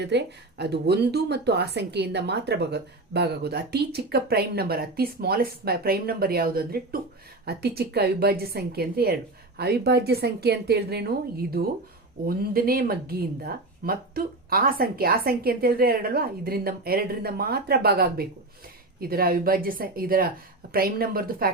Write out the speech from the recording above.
ಹೇಳಿದ್ರೆ ಅದು ಒಂದು ಮತ್ತು ಆ ಸಂಖ್ಯೆಯಿಂದ ಮಾತ್ರ ಭಾಗಾಗೋದು. ಅತಿ ಚಿಕ್ಕ ಪ್ರೈಮ್ ನಂಬರ್, ಅತಿ smallest prime number ಯಾವುದು ಅಂದರೆ 2. ಅತಿ ಚಿಕ್ಕ ಅವಿಭಾಜ್ಯ ಸಂಖ್ಯೆ ಅಂದರೆ 2. ಅವಿಭಾಜ್ಯ ಸಂಖ್ಯೆ ಅಂತ ಹೇಳಿದ್ರೇನು? ಇದು ಒಂದನೇ ಮಗ್ಗಿಯಿಂದ ಮತ್ತು ಆ ಸಂಖ್ಯೆ ಅಂತ ಹೇಳಿದ್ರೆ ಎರಡಲ್ವಾ? ಇದರಿಂದ ಎರಡರಿಂದ ಮಾತ್ರ ಭಾಗ ಆಗಬೇಕು. ಇದರ ಪ್ರೈಮ್ ನಂಬರ್ದು.